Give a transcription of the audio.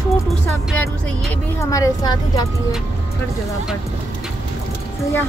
छोटू सा प्यारू सा, ये भी हमारे साथ ही जाती है हर जगह पर। तो या।